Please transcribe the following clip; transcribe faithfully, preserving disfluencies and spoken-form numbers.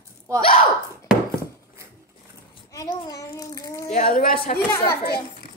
What? No! I don't want to do it. Yeah, the rest have to You don't have suffer. to.